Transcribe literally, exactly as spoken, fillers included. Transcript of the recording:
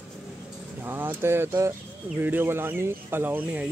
यहाँ ते तो वीडियो बनानी अलाउड नहीं है।